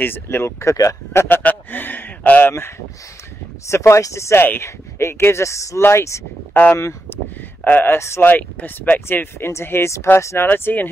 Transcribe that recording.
His little cooker. Suffice to say, it gives a slight perspective into his personality and